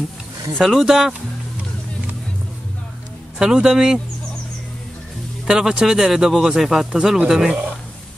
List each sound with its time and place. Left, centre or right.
0.6 s speech: centre
3.3 s speech: centre
5.5 s speech: centre